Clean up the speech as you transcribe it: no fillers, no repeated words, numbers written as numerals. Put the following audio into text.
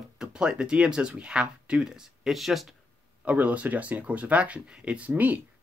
The DM says we have to do this. It's just Arillo suggesting a course of action. It's me.